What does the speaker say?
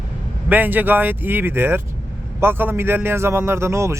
Bence gayet iyi bir değer. Bakalım ilerleyen zamanlarda ne olacak?